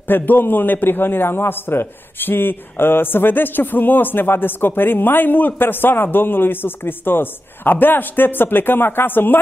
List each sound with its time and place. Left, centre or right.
0.1 s a man's voice: left